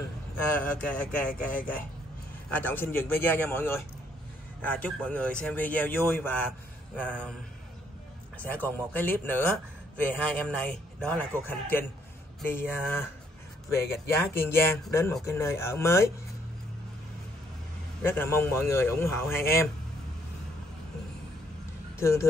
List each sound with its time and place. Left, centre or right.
0.6 s a man's voice: centre
1.4 s speech: left
2.5 s a man's voice: centre
8.6 s a man's voice: centre
12.4 s speech: centre
18.0 s speech: centre
21.9 s speech: centre